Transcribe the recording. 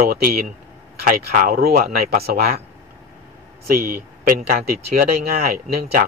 รตีน ไข่ขาวรั่วในปัสสาวะ 4. เป็นการติดเชื้อได้ง่ายเนื่องจาก